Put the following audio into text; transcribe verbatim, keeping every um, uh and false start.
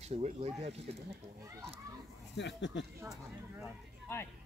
Actually, went and laid down, took a nap while ago. Hi.